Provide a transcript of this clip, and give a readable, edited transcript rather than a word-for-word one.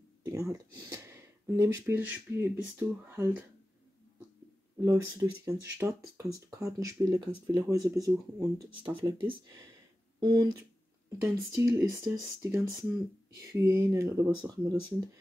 Dinger halt. In dem Spiel bist du halt, läufst du durch die ganze Stadt, kannst du Karten spielen, kannst viele Häuser besuchen und stuff like this. Und dein Ziel ist es, die ganzen Hyänen oder was auch immer das sind,